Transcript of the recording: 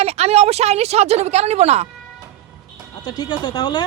আমি অবশ্যই আইনের সাহায্য নেবো, কেন নিব না? আচ্ছা ঠিক আছে, তাহলে।